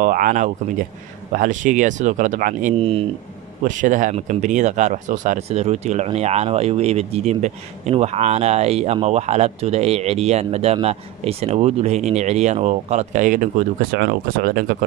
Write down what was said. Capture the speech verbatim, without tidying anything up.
Oo caanaha uu ka mid yahay. Waxaa la sheegayaa sidoo kale dabcan in warshadaha ama kambaniyada qaar wax soo saara sida rootiga la cunay, caanaha, ayagu ayba diideenba in wax caanaha ay ama wax alaabtooda ay celiyaan, maadaama aysan awood u lahayn inay celiyaan oo qaladka ayaga dhankooda uu ka socon uu ka socdo dhanka kore.